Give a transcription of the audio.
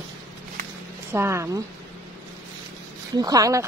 ສາມ ຢູ່ຂ້າງນັ້ນ.